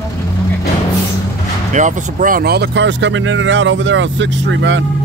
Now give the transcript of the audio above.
Hey, Officer Brown, all the cars coming in and out over there on 6th Street, man.